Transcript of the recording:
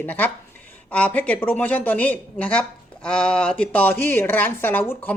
นะครับแพ็กเกจโปรโมชั่นตัวนี้นะครับ ติดต่อที่ร้านสราวุธคอม